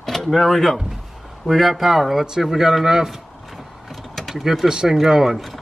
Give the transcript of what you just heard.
And there we go. We got power. Let's see if we got enough to get this thing going.